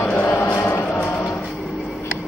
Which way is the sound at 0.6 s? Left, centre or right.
Left.